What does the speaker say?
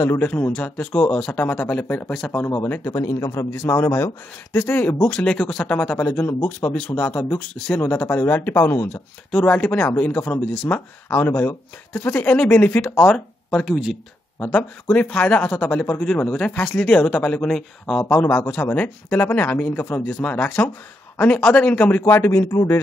लेख्नुहुन्छ, त्यसको सट्टामा तपाईँले पैसा पाउनुभयो भने त्यो पनि इन्कम फ्रम बिजनेसमा आउने भयो। त्यस्तै बुक्स लेखेको सट्टामा तपाईँले जुन बुक्स पब्लिस हुँदा अथवा बुक्स सेल हुँदा तपाईँले रोयल्टी पाउनुहुन्छ, त्यो रोयल्टी पनि हाम्रो इन्कम फ्रम बिजनेसमा आउने भयो। त्यसपछि any benefit or पर्क्विजिट, मतलब कुनै फाइदा अथवा तपाईँले पर्क्विजिट भनेको चाहिँ फेसिलिटीहरू तपाईँले कुनै पाउनु भएको छ भने त्यसलाई पनि हामी इन्कम फ्रम बिजनेसमा राख्छौँ। अनि other income required to be included।